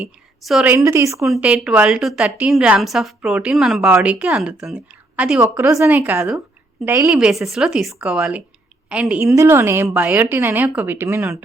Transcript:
So రెండు తీసుకుంటే 12 to 13 grams of protein మన బాడీకి అందుతుంది. అది ఒక్కరోజనే కాదు, డైలీ బేసిస్లో తీసుకోవాలి. అండ్ ఇందులోనే బయోటిన్ అనే ఒక విటమిన్ ఉంటుంది.